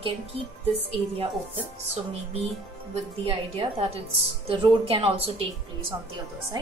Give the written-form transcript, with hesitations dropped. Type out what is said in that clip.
Can keep this area open, so maybe with the idea that it's the road can also take place on the other side.